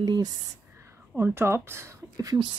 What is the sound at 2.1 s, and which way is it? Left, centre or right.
Speech, right.